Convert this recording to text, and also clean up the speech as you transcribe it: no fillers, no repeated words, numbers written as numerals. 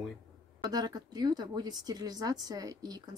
Подарок от приюта будет стерилизация и.